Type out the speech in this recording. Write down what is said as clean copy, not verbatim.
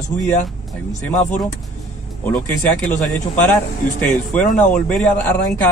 Subida, hay un semáforo o lo que sea que los haya hecho parar y ustedes fueron a volver a arrancar.